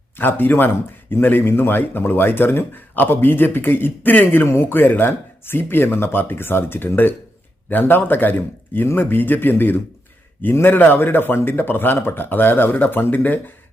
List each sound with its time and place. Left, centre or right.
0.2 s speech: left
4.4 s speech: left
4.7 s speech: left